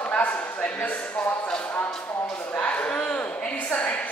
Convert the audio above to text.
A message because I missed the call because I was on the phone with a vet. And he said, I